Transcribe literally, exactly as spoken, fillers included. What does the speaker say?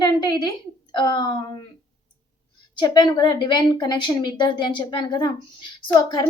అంటే ఇది చెప్పాను కదా, డివైన్ కనెక్షన్ మీ ఇద్దరిది అని చెప్పాను కదా. సో ఆ కర్మ.